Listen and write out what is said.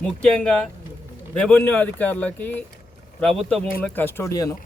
ముఖ్యంగా రెవెన్యూ అధికారులకి ప్రభుత్వ భూముల కస్టోడియను.